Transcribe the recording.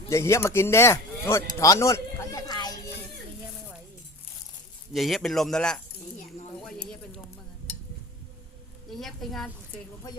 อย่าเฮียมากินเด้นู่นช้อนนู่น เขาจะถ่าย ยายเฮียไม่ไหวอีก อย่าเฮียเป็นลมแล้วละ นี่เหียนอน บอกว่ายายเฮียเป็นลมบ้างอะยายเฮียไปงานปลุกเสกหลวงพ่อ